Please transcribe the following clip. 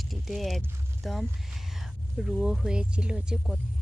বৃষ্টিতে একদম রুয়ো হয়েছিল যে কত।